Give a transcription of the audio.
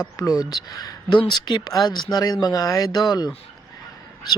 Uploads. Don't skip ads na rin, mga idol. So,